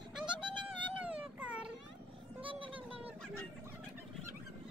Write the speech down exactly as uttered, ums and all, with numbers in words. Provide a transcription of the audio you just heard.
Ang ganda ng ano mo, Kor. Ang ganda ng damit mo.